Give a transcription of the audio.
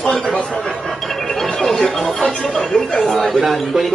さあ、普段ニコニコ。